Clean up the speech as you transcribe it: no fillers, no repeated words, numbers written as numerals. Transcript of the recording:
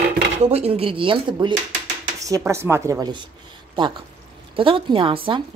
Чтобы ингредиенты были все просматривались. Так, вот это вот мясо.